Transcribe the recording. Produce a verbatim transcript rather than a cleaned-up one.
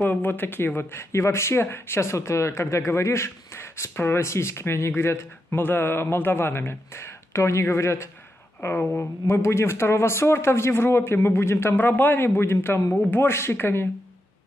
Вот такие вот. И вообще, сейчас вот, когда говоришь с пророссийскими, они говорят, молдаванами, то они говорят, мы будем второго сорта в Европе, мы будем там рабами, будем там уборщиками.